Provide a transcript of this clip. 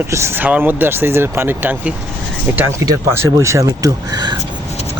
একটু ছাওয়ার মধ্যে আসছে, এই যে পানির টাঙ্কি, এই টাঙ্কিটার পাশে বসে আমি একটু।